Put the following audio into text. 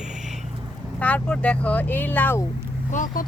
তারপর দেখো এই লাউ কত।